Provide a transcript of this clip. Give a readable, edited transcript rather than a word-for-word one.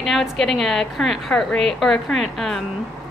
Now it's getting a current heart rate or a current